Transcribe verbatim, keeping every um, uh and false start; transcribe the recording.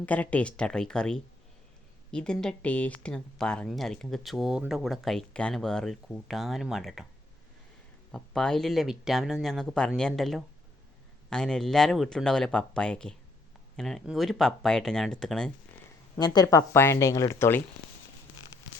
ഭയങ്കര ടേസ്റ്റാട്ടോ ഈ കറി. ഇതിന്റെ ടേസ്റ്റ് നിങ്ങൾക്ക് പറഞ്ഞറിയിക്കാം. നിങ്ങൾക്ക് ചോറിന്റെ കൂടെ കഴിക്കാൻ വേറൊരു കൂട്ടാനും വേണ്ട കേട്ടോ. പപ്പായയിലെ വിറ്റാമിനൊന്നും ഞങ്ങൾക്ക് പറഞ്ഞു തരണ്ടല്ലോ. അങ്ങനെ എല്ലാവരും വീട്ടിലുണ്ടാവുമല്ലോ പപ്പായൊക്കെ. അങ്ങനെ ഒരു പപ്പായ കേട്ടോ ഞാൻ എടുത്തുക്കണത്. ഇങ്ങനത്തെ ഒരു പപ്പായ ഉണ്ടെങ്കിൽ നിങ്ങൾ എടുത്തോളി.